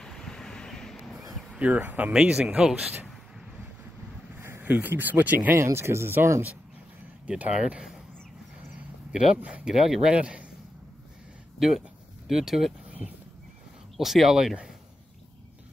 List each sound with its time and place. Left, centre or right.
0.0 s vehicle: centre
1.6 s speech: right
2.1 s speech: centre
4.4 s a sound: right
4.6 s speech: right
5.6 s speech: right
7.2 s speech: right
9.1 s speech: centre
12.3 s speech: centre
13.0 s horse: right
13.9 s speech: centre